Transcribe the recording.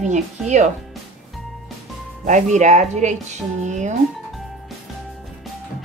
Vim aqui, ó. Vai virar direitinho.